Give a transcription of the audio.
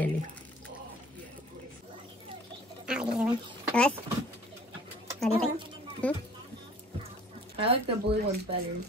I like the blue ones better.